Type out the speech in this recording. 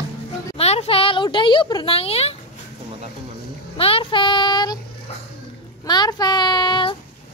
Marvel, udah yuk berenangnya. Marvel. Marvel.